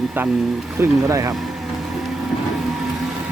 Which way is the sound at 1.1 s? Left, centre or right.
Right.